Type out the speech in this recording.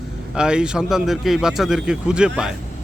এই সন্তানদেরকে, এই বাচ্চাদেরকে খুঁজে পায়।